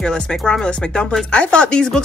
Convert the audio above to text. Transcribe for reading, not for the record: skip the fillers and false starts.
Here, let's make ramen, let's make dumplings. I thought these books